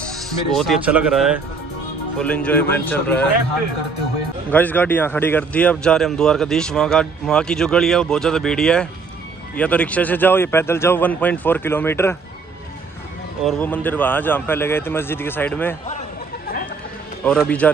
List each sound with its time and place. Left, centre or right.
0.6 s a man's voice: centre
4.5 s a man's voice: centre
13.4 s a man's voice: centre
17.2 s a man's voice: centre